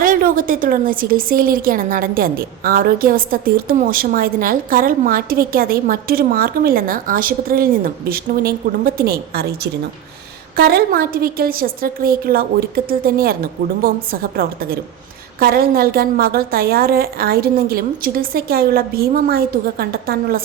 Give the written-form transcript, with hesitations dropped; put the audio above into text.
കരൾ രോഗത്തെ തുടർന്ന് ചികിത്സയിലിരിക്കെയാണ് നടന്റെ അന്ത്യം. ആരോഗ്യാവസ്ഥ തീർത്തും മോശമായതിനാൽ കരൾ മാറ്റിവെക്കാതെ മറ്റൊരു മാർഗമില്ലെന്ന് ആശുപത്രിയിൽ നിന്നും വിഷ്ണുവിനെയും കുടുംബത്തിനെയും അറിയിച്ചിരുന്നു. കരൾ മാറ്റിവെക്കൽ ശസ്ത്രക്രിയയ്ക്കുള്ള ഒരുക്കത്തിൽ തന്നെയായിരുന്നു കുടുംബവും സഹപ്രവർത്തകരും. കരൾ നൽകാൻ മകൾ തയ്യാറായിരുന്നെങ്കിലും ചികിത്സയ്ക്കായുള്ള ഭീമമായ തുക കണ്ടെത്താനുള്ള